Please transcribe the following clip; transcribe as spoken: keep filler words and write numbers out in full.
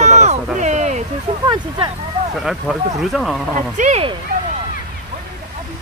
나갔어, 나갔어. 그래, 저 심판 진짜. 아니, 봐, 그러잖아. 봤지?